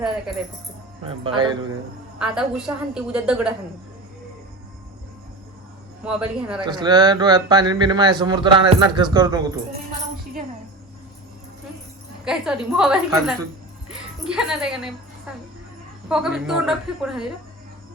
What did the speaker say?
आहे का नाही फक्त? बघायला उद्या. आता उषा हानते, उद्या दगड हानते. मोबाईल घेणार आहे का नाही? तसलं डोळ्यात पाणी बिणी माझ्यासमोर तर आणायचं नाटकच करू नको तू. तुम्ही मला उशी घेणार आहे? हं? काय सॉरी, मोबाईल घेणार फालतू. घेणार आहे का नाही सांग. हो का? मी तोंडात फेकून आले ना.